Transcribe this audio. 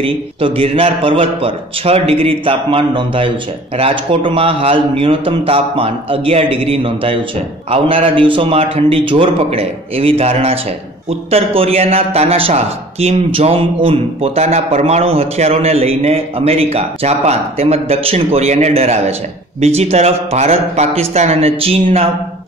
તો ગિરનાર પર્વત પર 6 ડિગ્રી તાપમાન નોંધાયું છે. રાજકોટમાં હાલ ન્યૂનતમ તાપમાન 11 ડિગ્રી નોંધાયું છે. આવનારા દિવસોમાં ઠંડી જોર પકડે એવી ધારણા છે. ઉત્તર કોરિયાના તાનાશાહ કિમ જોંગ ઉન પોતાના પરમાણુ હથિયારોને લઈને અમેરિકા, જાપાન તેમજ દક્ષિણ કોરિયાને ડરાવે છે. બીજી તરફ ભારત, પાકિસ્તાન અને ચીનના